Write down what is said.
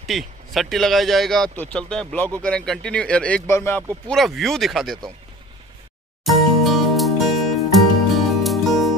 सट्टी लगाया जाएगा। तो चलते हैं, ब्लॉग को करें कंटिन्यू। और एक बार मैं आपको पूरा व्यू दिखा देता हूँ।